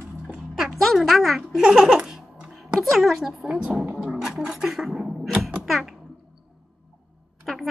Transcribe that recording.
Так, я ему дала. Где ножницы? Ничего не понимаю, не достала. Так. Так,